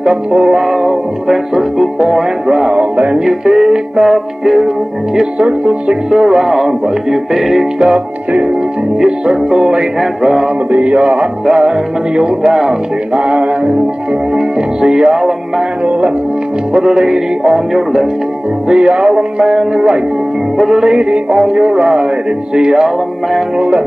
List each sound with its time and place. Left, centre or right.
0.1 s music: centre
2.8 s music: right
3.2 s music: centre
7.9 s music: centre
14.3 s music: centre
15.8 s music: right
16.7 s music: centre